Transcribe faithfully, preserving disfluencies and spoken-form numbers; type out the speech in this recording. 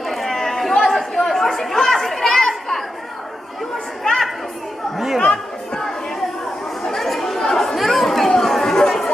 Йожик, йожик, йожик, крепка. Кактус. Міла. Не рухай.